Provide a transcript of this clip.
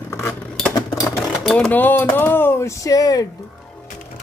Oh no, no, shit.